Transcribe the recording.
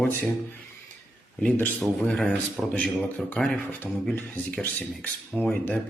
Році лідерство виграє з продажів електрокарів автомобіль Zeekr 7X. Мова йде